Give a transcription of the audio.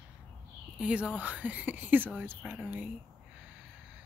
He's always proud of me.